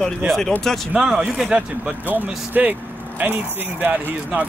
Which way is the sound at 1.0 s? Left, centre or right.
Centre.